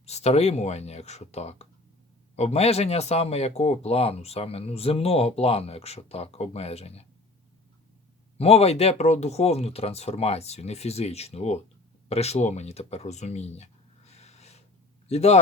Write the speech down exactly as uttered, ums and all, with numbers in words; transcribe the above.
Стримування, якщо так. Обмеження саме якого плану, саме, ну, земного плану, якщо так, обмеження. Мова йде про духовну трансформацію, не фізичну. От, прийшло мені тепер розуміння. І да,